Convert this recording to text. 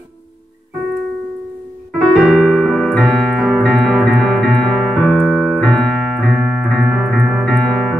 (no speech)